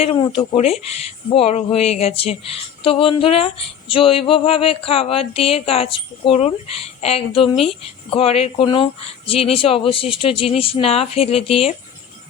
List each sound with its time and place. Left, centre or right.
0.0 s speech: centre